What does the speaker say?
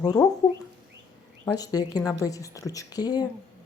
Гороху. Бачите, які набиті стручки.